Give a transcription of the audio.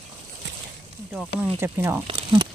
อีกดอกหนึ่งจ้ะพี่น้อง